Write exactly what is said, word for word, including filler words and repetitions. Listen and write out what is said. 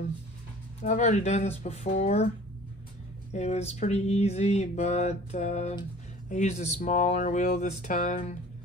I've already done this before. It was pretty easy, but uh, I used a smaller wheel this time.